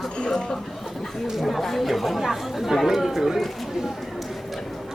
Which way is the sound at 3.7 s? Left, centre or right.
Centre.